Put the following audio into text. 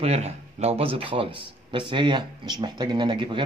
غيرها لو باظت خالص، بس هي مش محتاج ان أنا أجيب غيرها.